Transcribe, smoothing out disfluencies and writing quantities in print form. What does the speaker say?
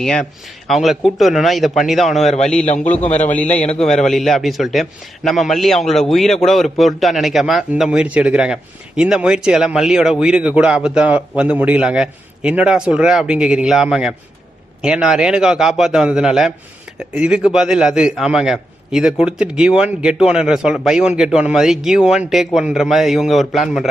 அவங்கள கூட்டு வரணும்னா இதை பண்ணி தான் ஆகணும், வேறு வழி இல்லை, உங்களுக்கும் வேறு வழி இல்லை, எனக்கும் வேறு வழி இல்லை அப்படின்னு சொல்லிட்டு நம்ம மல்லி அவங்களோட உயிரை கூட ஒரு பொருட்டாக நினைக்காம இந்த முயற்சி எடுக்கிறாங்க. இந்த முயற்சியால் மல்லியோட உயிருக்கு கூட ஆபத்தாக வந்து முடியலாங்க. என்னடா சொல்கிற அப்படின்னு கேட்குறீங்களா? ஆமாங்க, ஏன்னா ரேணுகாவை காப்பாற்ற வந்ததுனால இதுக்கு பதில் அது. ஆமாங்க, இதை கொடுத்துட்டு give one get ஒன்ன்ற சொல், by one get one மாதிரி give one take ஒன்ற மாதிரி இவங்க ஒரு பிளான் பண்ணுறாங்க.